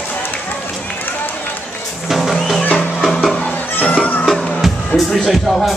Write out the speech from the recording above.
We appreciate y'all having.